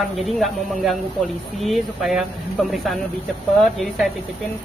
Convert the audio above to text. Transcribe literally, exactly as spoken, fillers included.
Jadi nggak mau mengganggu polisi supaya pemeriksaan lebih cepat. Jadi saya titipin.